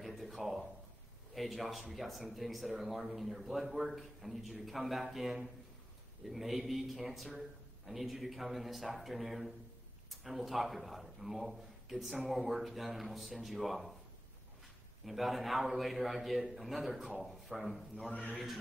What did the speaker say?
Get the call. Hey Josh, we got some things that are alarming in your blood work. I need you to come back in. It may be cancer. I need you to come in this afternoon, and we'll talk about it, and we'll get some more work done, and we'll send you off. And about an hour later, I get another call from Norman Regional.